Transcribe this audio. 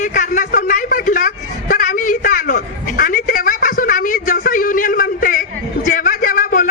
कारणास्तव नाही पटलं, तर आम्ही इथं आलो. आणि तेव्हापासून आम्ही जसं युनियन म्हणते, जेव्हा जेव्हा बोल.